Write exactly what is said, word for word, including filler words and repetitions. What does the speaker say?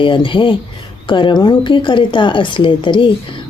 हे करमणुकीकरिता असले तरी.